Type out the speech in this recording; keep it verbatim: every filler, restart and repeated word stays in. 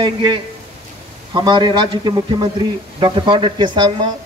हमारे राज्य के मुख्यमंत्री डॉक्टर कॉनराड के सांगमा।